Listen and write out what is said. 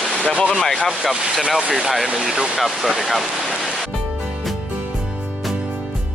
แล้วพบกันใหม่ครับกับ Channel ฟิลไทยใน YouTube ครับ สวัสดีครับ